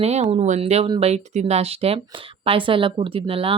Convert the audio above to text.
ಅವನು ಒಂದೇ ಒಂದು ಬೈಟ್ ತಿಂದ ಅಷ್ಟೇ. ಪಾಯಸ ಎಲ್ಲ ಕುಡ್ದಿದ್ನಲ್ಲ.